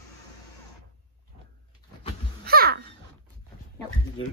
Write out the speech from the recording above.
Ha! No.